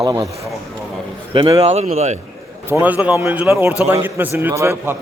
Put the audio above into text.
Alamadık. BMW alır mı dayı? Tonajlı kamyoncular ortadan gitmesin lütfen.